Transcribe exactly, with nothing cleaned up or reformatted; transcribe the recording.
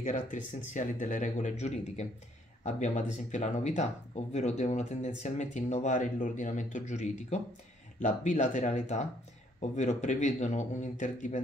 Caratteri essenziali delle regole giuridiche. Abbiamo ad esempio la novità, ovvero devono tendenzialmente innovare l'ordinamento giuridico, la bilateralità, ovvero prevedono un'interdipendenza.